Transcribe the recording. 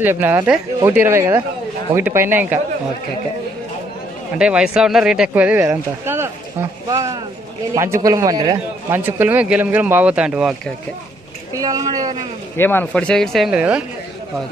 చెప్పినా అంటే 1.20 కదా, ఒకటి పైన ఇంకా. Okay okay. అంటే వయసులో ఉన్న రేట్ ఎక్కువ అది వేరంతా. మంచి కులం అంటే మంచి కులమే, గెలం గెలం బాగోతా అంటే. Okay okay. ఏమన్నా పొడిచే గిడిచే ఏం లేదు కదా. ఓకే.